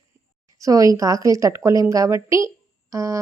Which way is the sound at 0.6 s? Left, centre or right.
Right.